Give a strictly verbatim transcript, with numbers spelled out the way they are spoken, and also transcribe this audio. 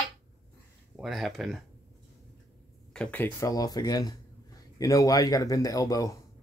What happened? Cupcake fell off again. You know why? You gotta bend the elbow.